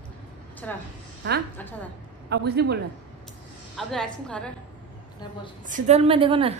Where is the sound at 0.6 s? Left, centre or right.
Centre.